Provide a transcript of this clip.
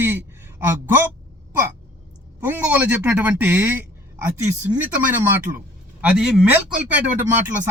ఆ గొప్ప పొంగువలు చెప్పినటువంటి అతి సున్నితమైన మాటలు, అది మేల్కొల్పేటువంటి మాటలు.